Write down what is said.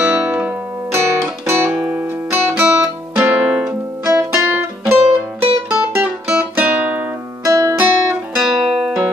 (no speech)